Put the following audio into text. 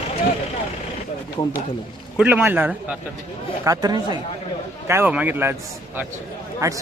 कोणतं? कुठलं माल दादा? कातरणीच आहे. काय भाव मागितला आज? 800.